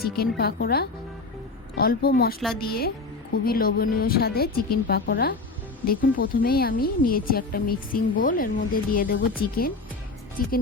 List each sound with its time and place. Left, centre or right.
0.0 s a woman's voice: left
10.4 s a woman's voice: left